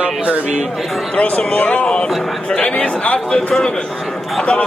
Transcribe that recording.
Kirby. Throw some more. Denny's after the tournament. I thought.